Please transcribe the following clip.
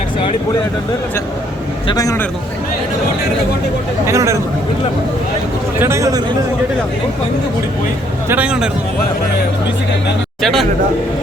അടിപൊളിയായിട്ടുണ്ട്. ചേട്ടാ, എങ്ങനെ ഉണ്ടായിരുന്നു? എങ്ങനെ ഉണ്ടായിരുന്നു ചേട്ടാ? എങ്ങനെ ഉണ്ടായിരുന്നു? ചേട്ടാ, എങ്ങനെ ഉണ്ടായിരുന്നു ചേട്ടാ?